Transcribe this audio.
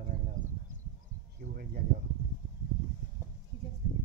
लागला होता. ही वर गेल्यावर.